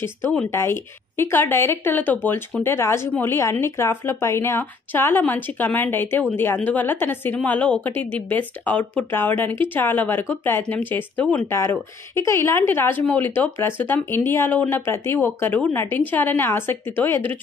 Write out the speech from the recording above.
ఉంటాయి. ఇక డైరెక్టర్లతో పోల్చుకుంటే రాజమౌళి అన్ని క్రాఫ్ట్ల పైన చాలా మంచి కమాండ్ అయితే ఉంది. అందువల్ల తన సినిమాలో ఒకటి the best output రావడానికి చాలా వరకు ప్రయత్నం చేస్తూ ఉంటారు. ఇక ఇలాంటి రాజమౌళితో ప్రస్తుతం ఇండియాలో ఉన్న ప్రతి ఒక్కరూ నటించాలనే ఆసక్తితో ఎదురు.